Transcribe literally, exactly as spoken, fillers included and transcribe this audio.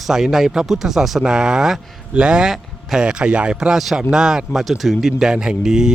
ใสในพระพุทธศาสนา และแผ่ขยายพระราชอำนาจมาจนถึงดินแดนแห่งนี้